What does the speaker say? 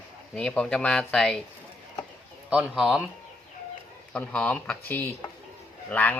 นี้ผมจะมาใส่ ต้นหอม ผักชี ล้าง